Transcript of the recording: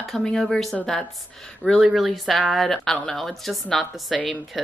Coming over, so that's really, really sad. I don't know, it's just not the same because